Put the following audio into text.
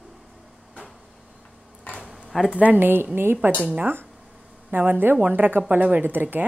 அடுத்ததான் நெய். நெய் பார்த்திங்கன்னா நான் வந்து 1.5 கப் அளவு எடுத்திருக்கேன்.